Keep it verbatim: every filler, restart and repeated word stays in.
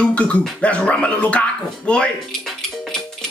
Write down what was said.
Lukaku. That's Romelu Lukaku, boy.